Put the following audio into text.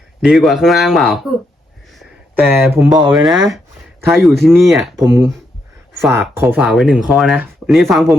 ดีกว่าข้างล่างเปล่า แต่ผมบอกเลยนะ ถ้าอยู่ที่นี่อ่ะผม ขอฝากไว้หนึ่งข้อนะ นี่ฟังผม